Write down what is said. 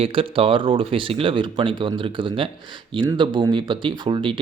Acre தார் road ஃபேஸிங்கில் விற்பனைக்கு வந்திருக்குதுங்க. இந்த பூமி பற்றி ஃபுல் டீட்டெயில்.